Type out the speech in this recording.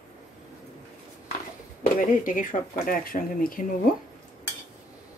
এবারে এটাকে সব কটা একসঙ্গে মেখে নেবো।